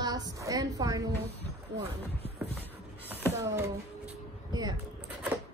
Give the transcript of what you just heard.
Last and final one. So, yeah.